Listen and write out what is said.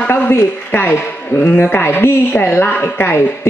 Các vị cải đi cải lại, cải.